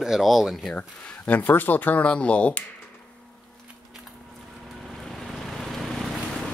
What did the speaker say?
At all in here. And first I'll turn it on low.